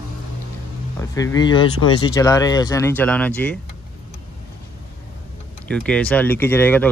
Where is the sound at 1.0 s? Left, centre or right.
Centre.